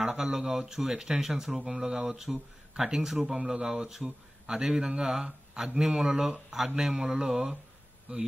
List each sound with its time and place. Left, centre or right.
0.0 s speech: centre
8.1 s speech: right